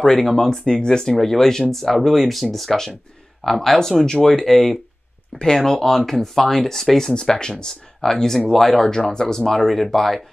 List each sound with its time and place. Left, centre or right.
0.0 s speech: centre
0.3 s speech: centre
7.2 s speech: centre